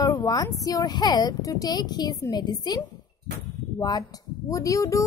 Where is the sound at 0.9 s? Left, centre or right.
Left.